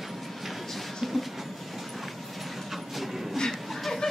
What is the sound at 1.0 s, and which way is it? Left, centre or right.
Train, centre.